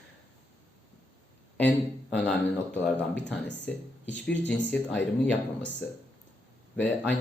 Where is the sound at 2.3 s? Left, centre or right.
Centre.